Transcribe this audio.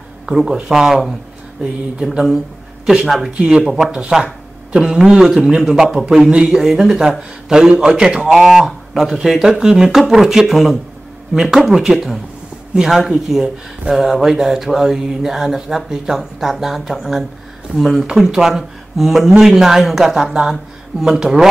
គរុកោសល ចំណដឹងទស្សនវិជ្ជា ប្រវត្តិសាស្ត្រ ជំនឿ ទំនៀមទម្លាប់ ប្រពៃណីអីហ្នឹង គេថាត្រូវឲ្យចេះទាំងអស់ ដល់ទៅសេទៅគឺមានគ្រប់រសជាតិក្នុងហ្នឹង មានគ្រប់រសជាតិក្នុងនេះហើយ គឺជាអ្វីដែលធ្វើឲ្យអ្នកអានអ្នកស្ដាប់គេចង់តាមដាន ចង់អាន មិនធុញទ្រាន់ មិននឿយណាយក្នុងការតាមដាន មិនត្រឡប់។